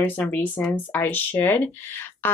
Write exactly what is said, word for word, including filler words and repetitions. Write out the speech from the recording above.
And reasons I should.